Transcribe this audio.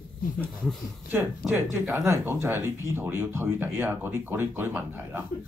即係簡單嚟講，就係你 P 圖你要退地啊，嗰啲問題啦。